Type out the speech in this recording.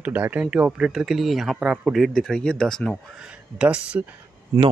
तो data entry operator के लिए यहाँ पर आपको डेट दिख रही है 10/9। 10/9।